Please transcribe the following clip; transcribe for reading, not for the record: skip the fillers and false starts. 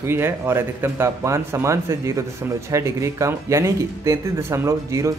हुई है और अधिकतम तापमान सामान्य से 0.6 डिग्री कम यानी कि 33.0।